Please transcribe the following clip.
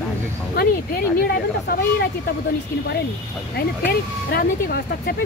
अनि फेरि निर्णय पनि त सबैलाई चित्तबुझ्दो निस्किनु पर्यो नि, होइन? फेरि राजनीतिक हस्तक्षेपै।